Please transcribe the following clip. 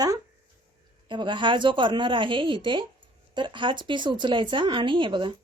हे बघा, हा जो कॉर्नर आहे इथे, तर हाच पीस उचलायचा आणि हे बघा.